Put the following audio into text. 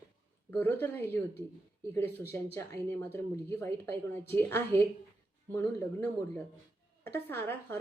गरोदर राहिली होती. इकडे सुशांतच्या आईने मात्र मुलगी वाईट पायगुणाची आहे म्हणून लग्न मोडलं. आता सारा.